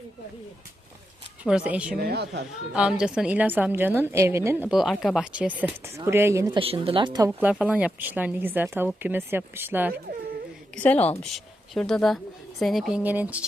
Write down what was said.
Burası eşimin amcasının, İlyas amcanın evinin bu arka bahçesi. Buraya yeni taşındılar. Tavuklar falan yapmışlar. Ne güzel tavuk kümesi yapmışlar. Güzel olmuş. Şurada da Zeynep yengenin.